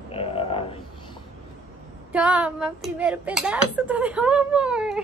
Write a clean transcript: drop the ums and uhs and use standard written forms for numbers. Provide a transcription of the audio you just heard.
Toma, primeiro pedaço do meu amor.